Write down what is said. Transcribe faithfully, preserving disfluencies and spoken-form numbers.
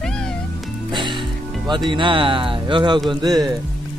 இப்போ பார்த்தீங்கன்னா யோகாவுக்கு வந்து.